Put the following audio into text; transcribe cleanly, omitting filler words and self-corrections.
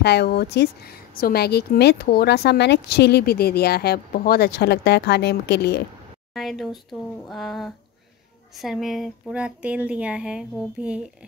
है वो चीज़। सो मैगी में थोड़ा सा मैंने चिली भी दे दिया है, बहुत अच्छा लगता है खाने के लिए। हाय दोस्तों, सर में पूरा तेल दिया है, वो भी।